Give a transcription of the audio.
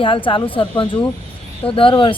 હાલ ચાલુ સરપંચ હું તો દર વર્ષે.